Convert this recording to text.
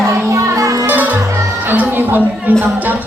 ฉันจะมีคนมีตังค์จ้าง